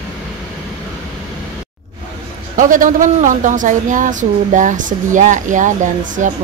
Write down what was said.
Oke teman-teman, lontong sayurnya sudah sedia ya dan siap.